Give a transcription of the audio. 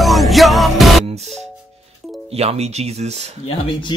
Yummy Jesus. Yummy.